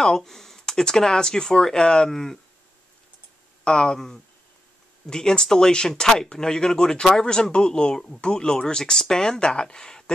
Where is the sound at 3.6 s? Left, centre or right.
Centre.